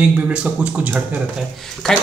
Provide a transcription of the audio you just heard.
Beyblades का कुछ कुछ झड़ते रहता है। खैर।